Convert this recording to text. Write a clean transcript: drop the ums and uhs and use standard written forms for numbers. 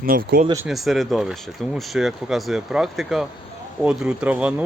Навколишнє середовище, тому що, як показує практика, одру травану.